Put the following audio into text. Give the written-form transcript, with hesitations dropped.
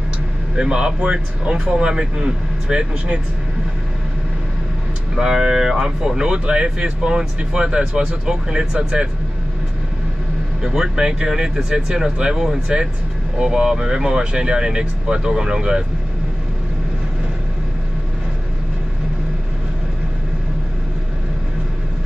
Wenn wir auch bald anfangen mit dem zweiten Schnitt. Weil einfach notreif ist bei uns die Vorteil, es war so trocken in letzter Zeit. Wir wollten eigentlich noch nicht, das jetzt hier noch 3 Wochen Zeit, aber wir werden wahrscheinlich auch die nächsten paar Tage am Lang greifen.